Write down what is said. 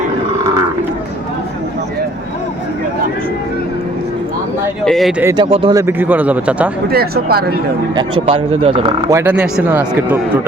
এটা কত হলে বিক্রি করা যাবে চাচা? ওটা 100 পার হলে হবে। 100 পার হলে দেওয়া যাবে। কয়টা নিয়ে আসছিলেন আজকে টোটাল?